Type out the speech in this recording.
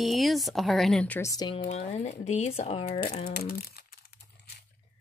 These are an interesting one. These are